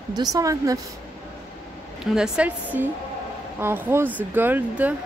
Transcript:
229. On a celle-ci en rose gold.